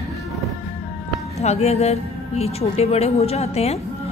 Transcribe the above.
धागे अगर ये छोटे बड़े हो जाते हैं।